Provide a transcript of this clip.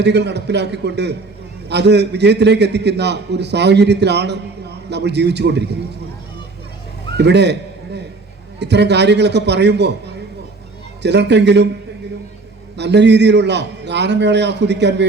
പദ്ധതികൾ നടപ്പിലാക്കിക്കൊണ്ട് അത് വിജയത്തിലേക്ക് എത്തിക്കുന്ന ഒരു സാഹചര്യത്തിലാണ് നമ്മൾ ജീവിച്ചുകൊണ്ടിരിക്കുന്നത്. ഇവിടെ ഇത്തരം കാര്യങ്ങളൊക്കെ പറയുമ്പോൾ ചിലർക്കെങ്കിലും നല്ല രീതിയിലുള്ള ഗാനമേള ആസ്വദിക്കാൻ വേണ്ടി.